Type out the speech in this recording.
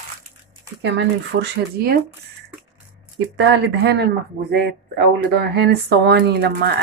في كمان الفرشة ديت جبتها لدهان المخبوزات أو لدهان الصواني لما.